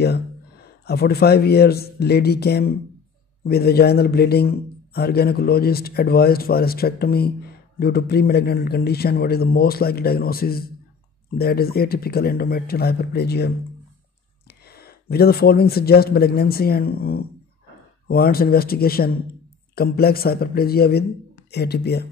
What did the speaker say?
A 45 years lady came with vaginal bleeding. Her gynecologist advised for hysterectomy due to premalignant condition. What is the most likely diagnosis? That is atypical endometrial hyperplasia. Which of the following suggest malignancy and warrants investigation? Complex hyperplasia with atypia.